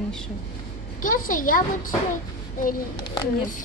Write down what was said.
Կեսը яблочный։ Нет.